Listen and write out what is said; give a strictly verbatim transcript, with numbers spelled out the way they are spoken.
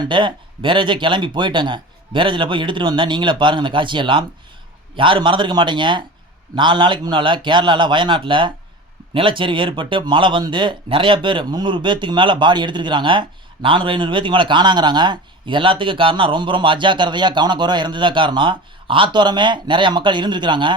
பேரேஜை கிளம்பி போயிட்டேங்க. பேரேஜில் போய் எடுத்துகிட்டு வந்தேன். நீங்களே பாருங்கள் அந்த காட்சியெல்லாம். யாரும் மறந்துருக்க மாட்டீங்க. நாலு நாளைக்கு முன்னால் கேரளாவில் வயநாட்டில் நிலச்சரிவு ஏற்பட்டு மழை வந்து நிறையா பேர் முந்நூறு பேர்த்துக்கு மேலே பாடி எடுத்துருக்குறாங்க. நானூறு ஐநூறு பேர்த்துக்கு மேலே காணாங்கிறாங்க. இது எல்லாத்துக்கும் காரணம் ரொம்ப ரொம்ப அஜாக்கிரதையாக கவனக்குறைவாக இருந்ததாக காரணம். ஆத்தோரமே நிறையா மக்கள் இருந்திருக்கிறாங்க.